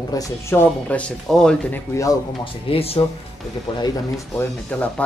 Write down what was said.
Un reset job, un reset all, tené cuidado cómo haces eso, porque por ahí también podés meter la pata.